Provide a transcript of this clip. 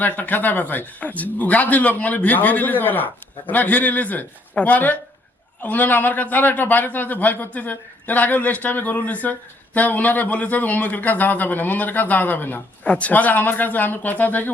একটা খেতা বেচাই গাদি লোক মানে ভিড় ঘিরে লিছে, ওরা ঘিরে লিছে। পরে ওনারা আমার কাছে তারা একটা বাইরে চালাতে ভয় করতেছে, এর আগে নেক্সট টাইমে গরু লিছে, তা ওনারা বলেছে যে অমুকের কাছে যাওয়া যাবে না, ওনার কাছে যাওয়া যাবে না। আচ্ছা। পরে আমার কাছে আমি কথা দেখি।